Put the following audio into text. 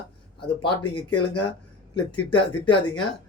அது பாட்டு நீங்கள் கேளுங்க, இல்லை திட்டாதீங்க.